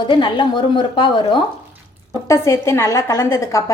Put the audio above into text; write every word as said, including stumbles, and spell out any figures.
நல்லா மொறுமொறுப்பாக வரும். முட்டை சேர்த்து நல்லா கலந்ததுக்கப்புறம்.